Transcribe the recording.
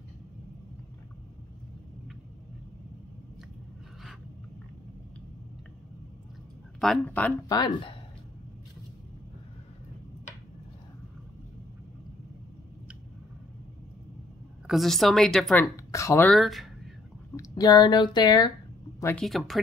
Fun, fun, fun. Because there's so many different colored yarn out there. Like you can pretty